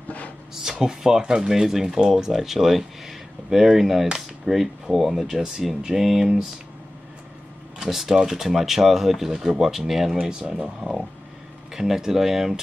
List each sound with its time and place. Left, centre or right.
0.6 s speech: centre
7.8 s speech: centre